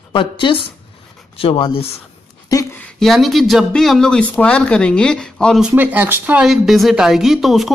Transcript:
25 44, ठीक। यानी कि जब भी हम लोग स्क्वायर करेंगे और उसमें एक्स्ट्रा एक डिजिट आएगी तो उसको